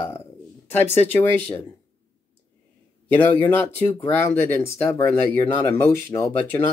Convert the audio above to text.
Type situation. You know, you're not too grounded and stubborn that you're not emotional, but you're not